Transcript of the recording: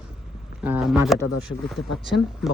মাজাটা দর্শক দেখতে পাচ্ছেন।